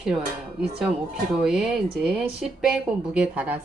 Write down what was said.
2.5kg예요. 2.5kg에 이제 씨 빼고 무게 달아서.